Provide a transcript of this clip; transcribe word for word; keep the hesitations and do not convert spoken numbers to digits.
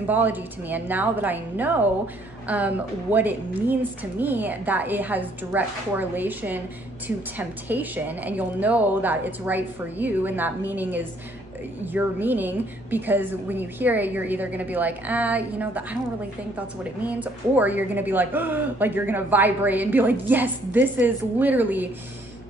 Symbology to me. And now that I know um, what it means to me, that it has direct correlation to temptation, and you'll know that it's right for you and that meaning is your meaning, because when you hear it, you're either gonna be like, ah, you know, I don't really think that's what it means, or you're gonna be like, oh, like you're gonna vibrate and be like, yes, this is literally